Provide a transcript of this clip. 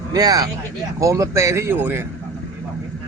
เนี่ยโฮมสเตย์ที่อยู่เนี่ย